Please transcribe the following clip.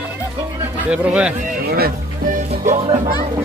¿Qué, profe?